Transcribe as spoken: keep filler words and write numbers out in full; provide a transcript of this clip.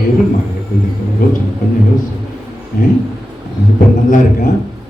இருமா, கொஞ்சம் கொஞ்சம் யோசனை, கொஞ்சம் யோசனை. இப்போ நல்லா இருக்கேன்.